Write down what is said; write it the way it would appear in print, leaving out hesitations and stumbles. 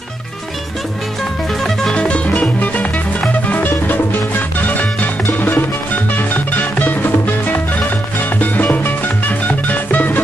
(no speech)